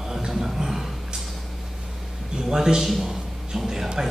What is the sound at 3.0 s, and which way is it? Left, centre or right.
Music, centre.